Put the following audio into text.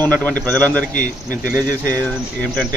ఉన్నటువంటి ప్రజలందరికీ మేము తెలియజేసే ఏమిటంటే,